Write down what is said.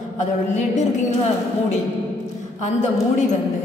அதோட லிட் இருக்குங்களா, மூடி, அந்த மூடி வந்து.